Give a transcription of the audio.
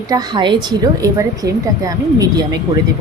এটা হাইয়ে ছিল, এবারে ফ্লেমটাকে আমি মিডিয়ামে করে দেব।